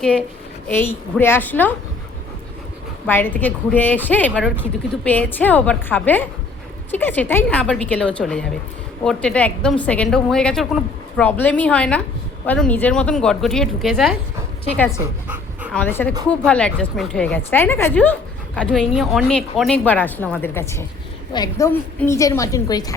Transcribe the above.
এই ঘুরে আসলো বাইরে থেকে, ঘুরে এসে এবার ওর খিদু খিদু পেয়েছে, ও আবার খাবে, ঠিক আছে, তাই না? আবার বিকেলেও চলে যাবে। ওর তো এটা একদম সেকেন্ড হোম হয়ে গেছে, ওর কোনো প্রবলেমই হয় না, ও একদম নিজের মতন গটগটিয়ে ঢুকে যায়, ঠিক আছে। আমাদের সাথে খুব ভালো অ্যাডজাস্টমেন্ট হয়ে গেছে, তাই না কাজু? কাজু এই নিয়ে অনেক অনেকবার আসলো আমাদের কাছে, ও একদম নিজের মতন করে থাকে।